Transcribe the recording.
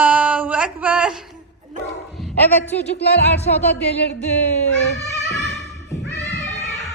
Allahu Ekber. Evet, çocuklar aşağıda delirdi.